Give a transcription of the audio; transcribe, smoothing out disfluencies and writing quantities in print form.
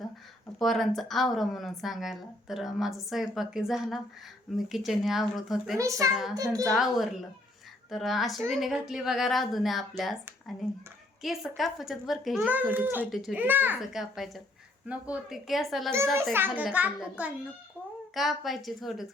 पोरांचं आवरा म्हणून सांगायला. तर माझा स्वयंपाक झाला, मी किचन हे आवरत होते, तर ह्यांचं आवरलं. तर अशी विणी घातली बघा राधूने आपल्यास. आणि केस कापायच्यात बरं का ह्याची, थोडी छोटे छोटे केस कापायच्यात. नको ते केसाला जाते खाल्ल्या खाल्ल्याला. नको. कापायचे थोडे.